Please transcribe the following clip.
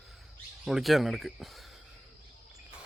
വിളിക്കാൻ ഇടക്ക്.